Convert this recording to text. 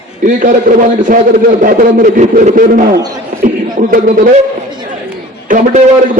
ఈ కార్యక్రమానికి సహకరించిన దాతలందరికీ పేరు పేరున కృతజ్ఞతలు. కమిటీ వారికి.